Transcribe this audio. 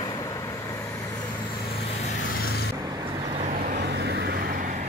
(no speech)